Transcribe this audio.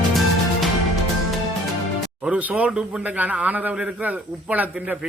ஒரு சோல்ட் உப்புண்டான ஆனரவில் இருக்கிற உப்பளத்தின்.